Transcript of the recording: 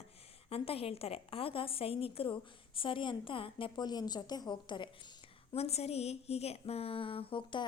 ಅಂತ ಹೇಳ್ತಾರೆ. ಆಗ ಸೈನಿಕರು ಸರಿ ಅಂತ ನೆಪೋಲಿಯನ್ ಜೊತೆ ಹೋಗ್ತಾರೆ. ಒಂದು ಸರಿ ಹೀಗೆ ಹೋಗ್ತಾ.